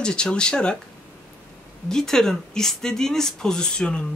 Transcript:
Çalışarak gitarın istediğiniz pozisyonunda.